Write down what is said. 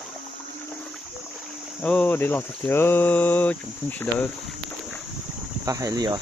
Ô, dej loj tiag tiag tsoom phooj ywg sawv daws. Qab hais li os.